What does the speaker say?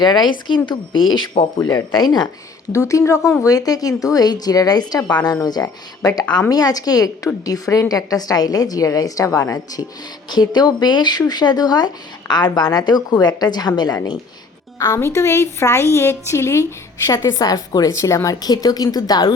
জিরা রাইস কিন্তু বেশ পপুলার, তাই না? দু তিন রকম ওয়েতে কিন্তু এই জিরা রাইসটা বানানো যায়, বাট আমি আজকে একটু ডিফারেন্ট একটা স্টাইলে জিরা রাইসটা বানাচ্ছি। খেতেও বেশ সুস্বাদু হয় আর বানাতেও খুব একটা ঝামেলা নেই। আমি তো এই ফ্রাই এগ চিলির সাথে সার্ভ করেছিলাম আর খেতেও কিন্তু দারুণ।